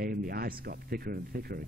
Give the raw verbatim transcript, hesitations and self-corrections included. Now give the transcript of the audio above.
The ice got thicker and thicker.